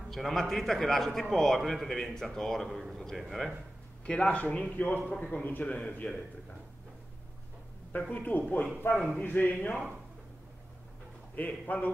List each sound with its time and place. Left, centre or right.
0.1 s a man's voice: centre
4.0 s speech: centre
5.1 s a man's voice: centre
5.4 s a man's voice: left
6.0 s a man's voice: centre
8.1 s a man's voice: left
11.3 s speech: left